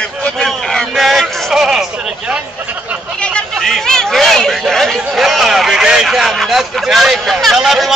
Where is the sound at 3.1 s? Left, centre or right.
Centre.